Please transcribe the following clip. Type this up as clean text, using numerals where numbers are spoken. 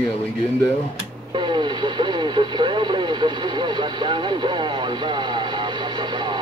Getting down. Blaze, the trailblazer, got down and gone. Ba, ba, ba, ba.